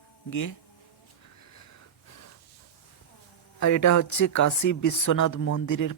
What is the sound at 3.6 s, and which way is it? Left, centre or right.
Speech, left.